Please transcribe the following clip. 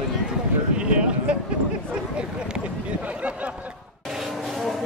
Yeah.